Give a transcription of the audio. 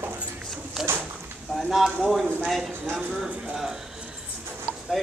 But by not knowing the magic number,